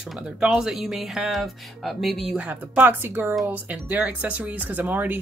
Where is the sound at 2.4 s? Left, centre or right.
Right.